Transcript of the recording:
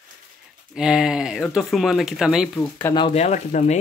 Eu tô filmando aqui também pro canal dela aqui também.